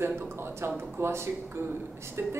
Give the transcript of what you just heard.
とかはちゃんと詳しくしてて。